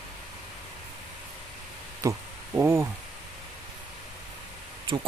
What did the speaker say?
Tuh, oh, cukup.